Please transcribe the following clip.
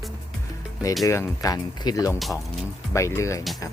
ในเรื่องการขึ้นลงของใบเลื่อยนะครับ